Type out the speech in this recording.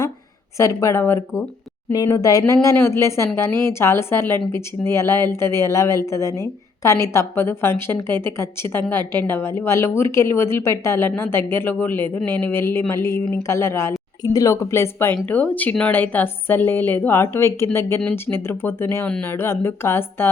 సరిపడా వరకు. నేను ధైర్యంగానే వదిలేశాను, కానీ చాలాసార్లు అనిపించింది ఎలా వెళ్తుంది ఎలా వెళ్తుందని. కానీ తప్పదు, ఫంక్షన్కి అయితే ఖచ్చితంగా అటెండ్ అవ్వాలి. వాళ్ళ ఊరికి వెళ్ళి వదిలిపెట్టాలన్నా దగ్గరలో కూడా లేదు. నేను వెళ్ళి మళ్ళీ ఈవినింగ్ కల్లా రాలి. ఇందులో ఒక ప్లస్ పాయింట్, చిన్నోడైతే అస్సలు లేదు. ఆటో ఎక్కిన దగ్గర నుంచి నిద్రపోతూనే ఉన్నాడు. అందుకు కాస్త.